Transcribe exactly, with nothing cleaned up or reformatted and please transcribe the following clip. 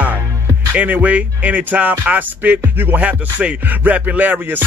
Anyway, anytime I spit, you gonna have to say Rapping Larry is.